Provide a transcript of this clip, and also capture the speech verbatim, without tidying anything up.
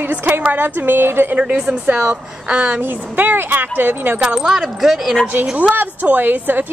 He just came right up to me to introduce himself. Um, he's very active, you know, got a lot of good energy. He loves toys, so if you